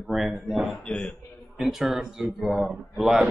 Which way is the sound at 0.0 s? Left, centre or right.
Centre.